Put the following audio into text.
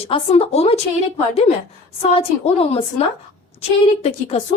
Aslında 10'a çeyrek var değil mi? Saatin 10 olmasına çeyrek dakika.